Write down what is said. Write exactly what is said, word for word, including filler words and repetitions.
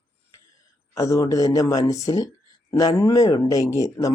അതുകൊണ്ട് തന്നെ മനസ്സിൽ നന്മയുണ്ടെങ്കിൽ.